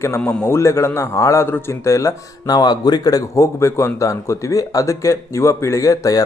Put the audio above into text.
ನಮ್ಮ ಮೌಲ್ಯಗಳನ್ನು ಹಾಳಾದರೂ ಚಿಂತೆ ಇಲ್ಲ, ನಾವು ಆ ಗುರಿ ಕಡೆಗೆ ಹೋಗಬೇಕು ಅಂತ ಅನ್ಕೋತೀವಿ. ಅದಕ್ಕೆ ಯುವ ಪೀಳಿಗೆ ತಯಾರು.